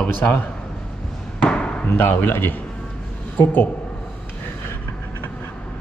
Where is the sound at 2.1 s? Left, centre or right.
Left.